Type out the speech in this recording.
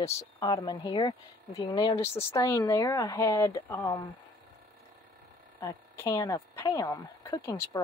This ottoman here, if you can notice the stain there, I had a can of Pam cooking spray.